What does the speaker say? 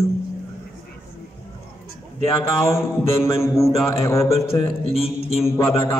Der Raum, den mein Bruder eroberte, liegt im Guadalajara.